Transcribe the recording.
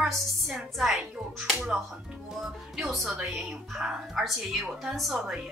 NARS 现在又出了很多六色的眼影盘，而且也有单色的。